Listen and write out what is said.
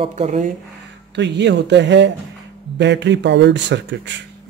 आप कर रहे हैं। तो ये होता है battery powered circuit.